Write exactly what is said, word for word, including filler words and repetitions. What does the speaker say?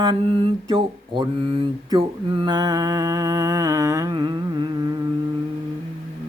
นจุคนจุนาง